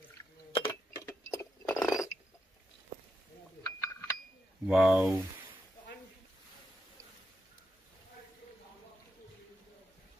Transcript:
Wow.